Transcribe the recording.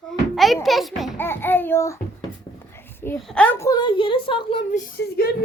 Eyüp peş mi? Yok. En kolay yere saklanmış, siz görmüyorsunuz.